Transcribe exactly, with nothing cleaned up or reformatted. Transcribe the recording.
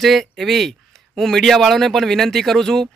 છે એવી હું મીડિયાવાળાને પણ વિનંતી કરું છું.